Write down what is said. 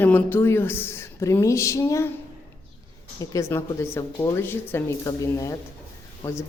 Ремонтую приміщення, яке знаходиться в коледжі. Це мій кабінет. Ось.